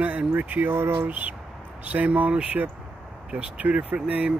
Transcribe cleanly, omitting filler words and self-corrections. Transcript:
And Ritchey Autos, same ownership, just two different names.